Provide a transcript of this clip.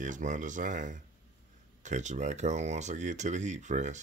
Here's my design. Cut you back on once I get to the heat press.